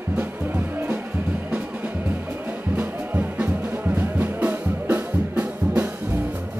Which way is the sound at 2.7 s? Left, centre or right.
Right.